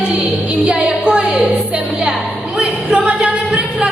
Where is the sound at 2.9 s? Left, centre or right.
Right.